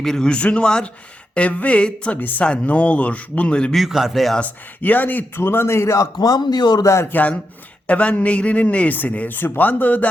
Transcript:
Bir hüzün var. Evet, tabi sen ne olur bunları büyük harfle yaz. Yani Tuna Nehri akmam diyor derken Even Nehri'nin neyesini, Süphan Dağı.